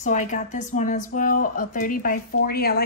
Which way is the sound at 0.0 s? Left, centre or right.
Left.